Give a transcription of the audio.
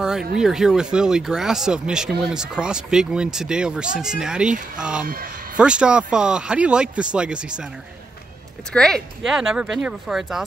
All right, we are here with Lily Grass of Michigan Women's Lacrosse. Big win today over Cincinnati. First off, how do you like this Legacy Center? It's great. Yeah, never been here before. It's awesome.